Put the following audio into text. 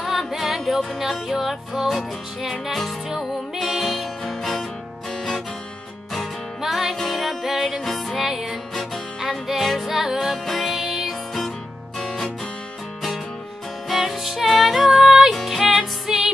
Come and open up your folded chair next to me. My feet are buried in the sand, and there's a breeze. There's a shadow you can't see.